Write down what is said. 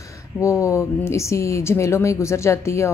वो इसी झमेलों में ही गुजर जाती है।